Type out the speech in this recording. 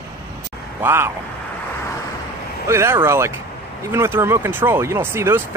Wow. Look at that relic. Even with the remote control, you don't see those